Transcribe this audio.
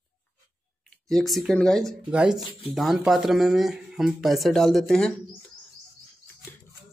एक second guys दान पात्र में हम पैसे डाल देते हैं।